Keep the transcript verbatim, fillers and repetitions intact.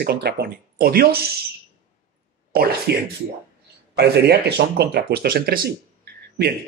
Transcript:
Contrapone? O Dios o la ciencia. Parecería que son contrapuestos entre sí. Bien.